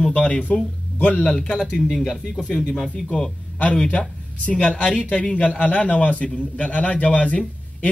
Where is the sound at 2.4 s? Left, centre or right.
Centre.